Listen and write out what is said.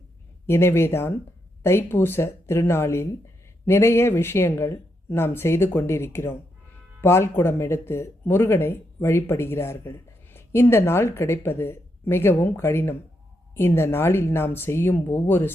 எனவேதான் தைப்பூச திருநாளில் நிறைய விஷயங்கள் நாம் செய்து கொண்டிருக்கிறோம். பால் குடம் எடுத்து முருகனை வழிபடுகிறார்கள். இந்த நாள் கிடைப்பது மிகவும் கடினம். இந்த நாளில் நாம் செய்யும் ஒவ்வொரு